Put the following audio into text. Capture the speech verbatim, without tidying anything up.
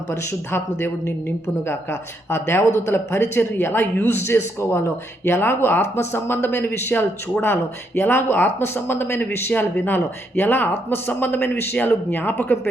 పరిశుద్ధాత్మ దేవుడు నిన్ను నింపునుగాక. ఆ దేవదూతల పరిచర్య ఎలా యూజ్ చేసుకోవాలో, ఎలాగో ఆత్మ సంబంధమైన విషయాలు చూడాలో, ఎలాగో ఆత్మ సంబంధమైన విషయాలు వినాలో, ఎలా ఆత్మ సంబంధమైన విషయాలు జ్ఞాపకం.